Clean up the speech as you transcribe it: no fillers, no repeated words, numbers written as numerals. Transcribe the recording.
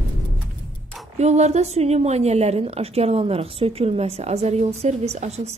Yollarda süni maneələrin aşkarlanaraq sökülməsi Azəryolservis açıq.